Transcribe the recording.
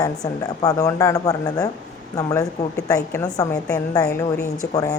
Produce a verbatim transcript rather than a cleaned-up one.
Chance ഉണ്ട്. അപ്പോൾ അതുകൊണ്ടാണ് പറഞ്ഞത്, നമ്മൾ കൂട്ടി തയ്ക്കുന്ന സമയത്ത് എന്തായാലും ഒരു ഇഞ്ച് കുറയാൻ.